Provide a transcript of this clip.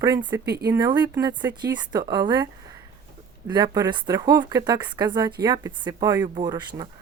Принципі, і не липне це тісто, але для перестраховки, так сказати, я підсипаю борошно.